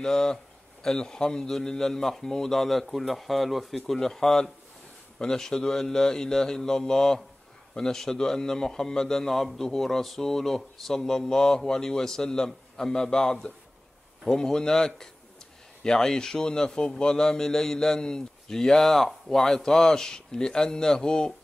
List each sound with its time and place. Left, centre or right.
0.0 s a man's voice: centre